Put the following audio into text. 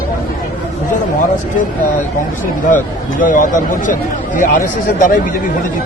মহারাষ্ট্রের কংগ্রেসের বিধায়ক বিজয় ওয়াদার বলছেন যে আরএসএস এর দ্বারাই বিজেপি ভোটে।